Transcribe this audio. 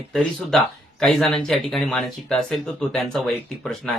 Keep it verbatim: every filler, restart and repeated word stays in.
तरी सुद्धा काही जणांची या ठिकाणी मानसिकता असेल तर तो त्यांचा वैयक्तिक प्रश्न आहे.